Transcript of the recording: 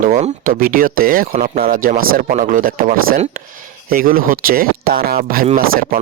বন্ধুগণ, তো ভিডিওতে এখন আপনারা যে মাছের পোনাগুলো দেখতে পাচ্ছেন এগুলো হচ্ছে তারা ভাইম মাছের পোনা।